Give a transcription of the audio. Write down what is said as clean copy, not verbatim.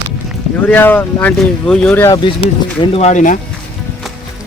Urea లాంటి urea బీస్ రెండు వాడిన.